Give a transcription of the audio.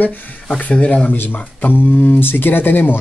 acceder a la misma. Tan siquiera tenemos.